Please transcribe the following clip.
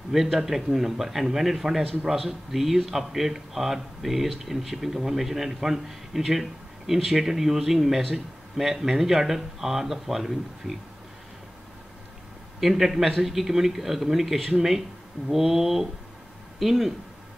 With the tracking number, and when a refund has been processed, these updates are based in shipping confirmation and refund initiated using message manage order or the following field. Indirect message की communication में वो इन।